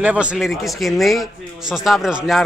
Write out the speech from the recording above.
Δουλεύω στη λυρική σκηνή, στο Σταύρος.